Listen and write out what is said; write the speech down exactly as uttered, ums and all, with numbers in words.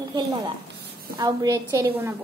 খেলি থাকা আৰু ব্ৰেড চেড একো নাপোৱা।